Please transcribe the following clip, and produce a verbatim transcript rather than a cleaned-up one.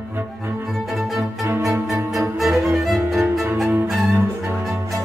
(no speech)